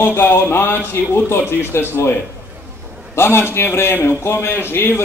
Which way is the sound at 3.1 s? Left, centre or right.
Left.